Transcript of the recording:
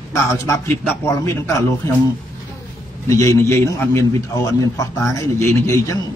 បាទឲ្យស្ដាប់ឃ្លីបស្ដាប់ព័ត៌មានហ្នឹងតើលោកខ្ញុំនិយាយហ្នឹងអត់មានវីដេអូអត់មានភស្តុតាងអីនិយាយអញ្ចឹង។